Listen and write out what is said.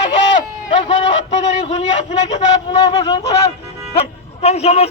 এই গণহত্যাকারী খুনি হাসিনাকে তারা পুনর্বাসন করার। সমস্ত।